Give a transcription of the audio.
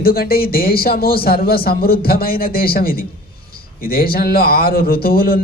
ఎందుకంటే ఈ దేశము సర్వ సమృద్ధమైన దేశం ఇది. ఈ దేశంలో 6 ఋతువులు.